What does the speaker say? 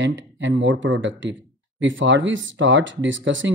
And more productive. Before we start discussing